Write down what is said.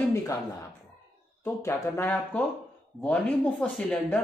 निकालना है आपको। तो क्या करना है आपको? Volume of a cylinder.